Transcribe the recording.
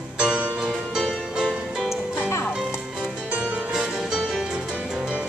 Wow.